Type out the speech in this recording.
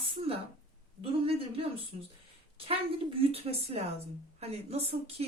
Aslında durum nedir biliyor musunuz? Kendini büyütmesi lazım. Hani nasıl ki